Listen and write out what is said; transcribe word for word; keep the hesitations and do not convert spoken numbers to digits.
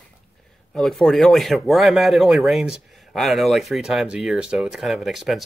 I look forward to it. Only where I'm at, it only rains, I don't know, like three times a year, so it's kind of an expensive.